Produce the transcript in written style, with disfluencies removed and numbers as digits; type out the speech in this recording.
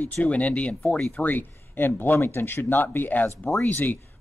42 in Indy and 43 in Bloomington. Should not be as breezy.